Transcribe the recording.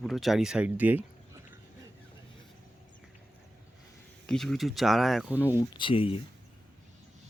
পুরো চারি সাইড দিয়েই। কিছু কিছু চারা এখনও উঠছে এই যে।